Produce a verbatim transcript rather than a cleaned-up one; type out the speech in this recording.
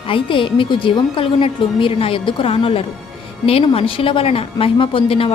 అయితే మీకు జీవం కలుగునట్లు మీరు నా యొద్దకు రానొల్లరు. నేను మనుషుల వలన మహిమ పొందిన.